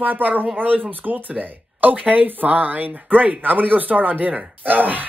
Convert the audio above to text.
I brought her home early from school today. Okay, fine. Great, I'm gonna go start on dinner. Ugh.